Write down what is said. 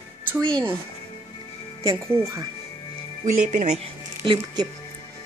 Twin เตียงคู่ค่ะ วิเละไปหน่อย ลืมเก็บ